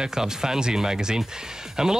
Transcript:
Club's fanzine magazine. And we'll